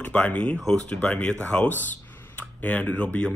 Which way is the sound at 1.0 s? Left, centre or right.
Centre.